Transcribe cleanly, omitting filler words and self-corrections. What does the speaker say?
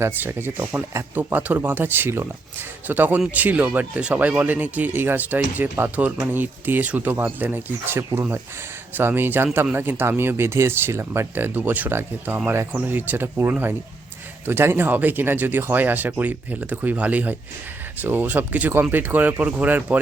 গাছটার কাছে, তখন এত পাথর বাঁধা ছিল না। সো তখন ছিল, বাট সবাই বলে নাকি এই গাছটাই যে পাথর মানে ইট দিয়ে সুতো বাঁধলে নাকি ইচ্ছে পূরণ হয়। সো আমি জানতাম না, কিন্তু আমিও বেঁধে এসেছিলাম, বাট 2 বছর আগে। তো আমার এখনও ইচ্ছাটা পূরণ হয়নি, তো জানি না হবে কি না, যদি হয় আশা করি হলে তো খুবই ভালোই হয়। সো সব কিছু কমপ্লিট করার পর ঘোরার পরে।